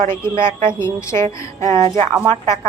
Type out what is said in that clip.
কিংবা একটা হিংসে যে আমার টাকা।